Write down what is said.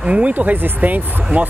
Muito resistentes.